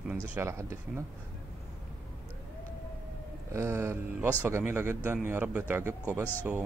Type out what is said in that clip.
منزلش على حد فينا. الوصفة جميلة جدا، يا رب تعجبكم بس.